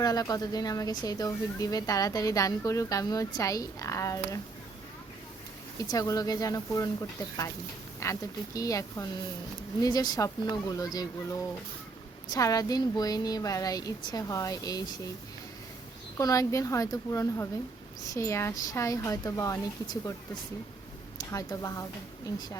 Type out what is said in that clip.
আল্লাহ কতদিন আমাকে সেই তৌফিক দিবে, তাড়াতাড়ি দান করুক, আমিও চাই। আর ইচ্ছাগুলোকে যেন পূরণ করতে পারি, এতটুকুই। এখন নিজের স্বপ্নগুলো যেগুলো সারাদিন বয়ে নিয়ে বেড়াই, ইচ্ছে হয় এই সেই, কোনো একদিন হয়তো পূরণ হবে, সেই আশায় হয়তো বা অনেক কিছু করতেছি, হয়তো বা হবে ইনশাআল্লাহ।